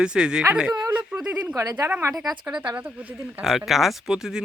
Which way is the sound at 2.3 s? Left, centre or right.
Centre.